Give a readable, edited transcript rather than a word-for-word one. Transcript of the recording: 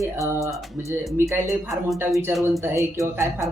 म्हणजे मी काय लय फार मोठा विचारवंत आहे किंवा काय फार.